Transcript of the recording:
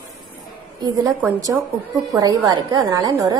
இதில் கொஞ்சம் உப்பு குறைவாக இருக்குது, அதனால் இன்னொரு